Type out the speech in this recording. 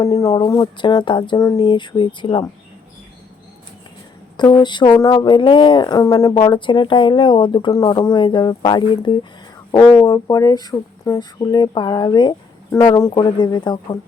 মানে নরম হচ্ছে না, তার জন্য নিয়ে শুয়েছিলাম। তো সৌনভ এলে, মানে বড় ছেলেটা এলে ও দুটো নরম হয়ে যাবে, পাড়িয়ে দুই ও ওর পরে শুলে পাড়াবে, নরম করে দেবে তখন।